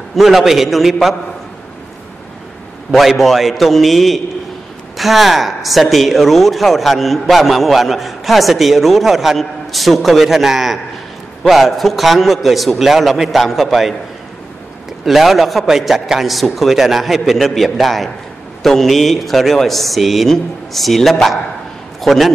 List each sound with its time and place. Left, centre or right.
0.1 s speech: centre
2.9 s speech: centre
15.0 s a man's voice: centre